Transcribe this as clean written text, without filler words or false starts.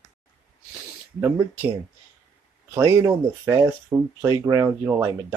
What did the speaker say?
Number 10, playing on the fast food playgrounds, you know, like